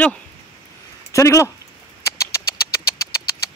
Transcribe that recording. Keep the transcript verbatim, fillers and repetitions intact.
जाओ, चलो निकलो।